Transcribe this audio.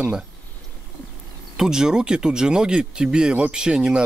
Тут же руки, тут же ноги, тебе вообще не надо.